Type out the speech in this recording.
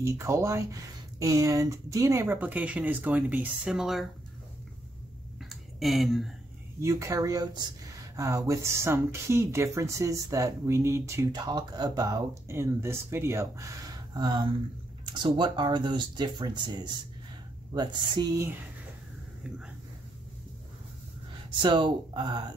E. coli. And DNA replication is going to be similar in eukaryotes, with some key differences that we need to talk about in this video. So what are those differences? Let's see. So